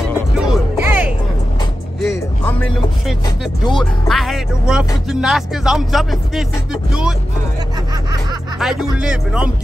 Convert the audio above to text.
Do it. Yeah, I'm in them trenches to do it. I had to run for gymnastics. I'm jumping fences to do it. How you living? I'm